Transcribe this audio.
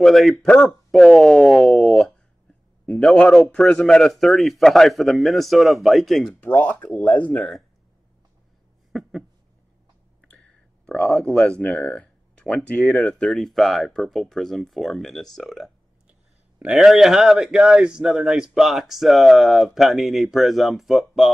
With a purple no huddle prism at a 35 for the Minnesota Vikings, Brock Lesnar. Brock Lesnar, 28 out of 35, purple prism for Minnesota. There you have it, guys. Another nice box of Panini Prizm Football.